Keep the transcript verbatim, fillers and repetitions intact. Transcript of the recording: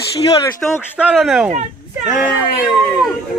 Senhoras, estão a gostar ou não? Sim!